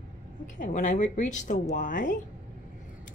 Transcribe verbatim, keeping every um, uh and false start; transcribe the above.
Okay, when I re- reach the Y,